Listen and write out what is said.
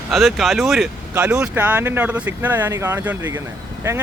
അത് കലൂർ സ്റ്റാൻഡിന്റെ അവിടുത്തെ സിഗ്നലാണ് ഞാൻ ഈ കാണിച്ചുകൊണ്ടിരിക്കുന്നത്.